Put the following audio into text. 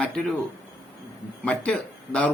മറ്റ്.